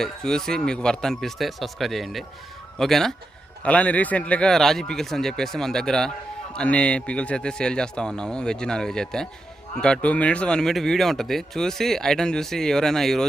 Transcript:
చూసి మీకు వర్త్ అనిపిస్తే సబ్స్క్రైబ్ చేయండి, ఓకేనా? అలానే రీసెంట్లీగా రాజీ పికిల్స్ అని చెప్పేసి మన దగ్గర అన్ని పికిల్స్ అయితే సేల్ చేస్తూ ఉన్నాము, veg non veg అయితే. ఇంకా 2 minutes 1 minute video ఉంటుంది. చూసి ఐటమ్ చూసి ఎవరైనా ఈరోజు.